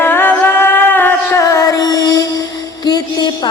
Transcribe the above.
करी किती.